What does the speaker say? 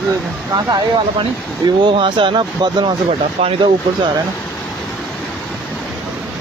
कहाँ से आया ये वाला पानी? ये वो वहाँ से आया ना, बादल वहाँ से फटा, पानी तो ऊपर से आ रहा है ना।